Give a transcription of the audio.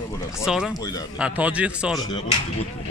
Hisorim? Ha, Tojik Hisori. O'tdi.